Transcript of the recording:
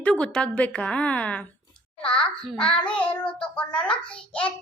ಇದು ಗೊತ್ತಾಗ್ಬೇಕಾ? ನಾನು ಏನು ತಗೊಂಡಲ್ಲ.